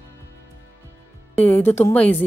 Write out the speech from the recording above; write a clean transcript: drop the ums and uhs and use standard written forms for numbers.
ಇದು ತುಂಬ ಈಸಿ.